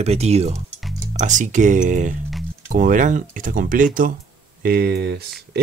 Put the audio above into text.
Repetido. Así que, como verán, está completo. Es